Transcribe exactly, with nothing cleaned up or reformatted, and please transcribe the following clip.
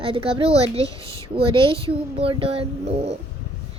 அதுக்கப்புறம் ஒரே ஒரே ஷூ போட்டு வரணும்.